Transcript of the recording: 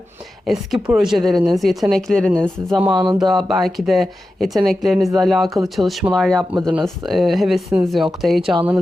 Eski projeleriniz, yetenekleriniz, zamanında belki de yeteneklerinizle alakalı çalışmalar yapmadınız, hevesiniz yoktu, heyecanınız